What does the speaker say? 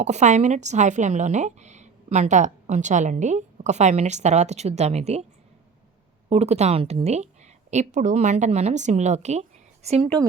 ఒక 5 minutes high ఫ్లేమ్లోనే మంట ఉంచాలండి. ఒక 5 మినిట్స్ తర్వాత చూద్దాం, ఇది ఉడుకుతూ ఉంటుంది. ఇప్పుడు మంటను మనం సిమ్ టు.